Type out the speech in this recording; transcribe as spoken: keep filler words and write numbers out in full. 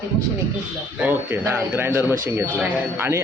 Machine एक घेतलं. Okay, हां, ग्राइंडर मशीन घेतलं आणि.